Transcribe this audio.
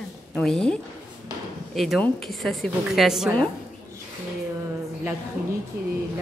Oui. Et donc, ça, c'est vos créations? Voilà. Je fais de l'acrylique et de